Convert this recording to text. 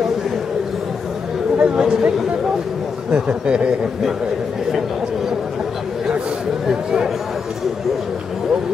Hij wordt schrikken ervan.